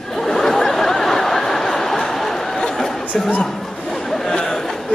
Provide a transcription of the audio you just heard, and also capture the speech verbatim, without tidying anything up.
Se for deg sånn.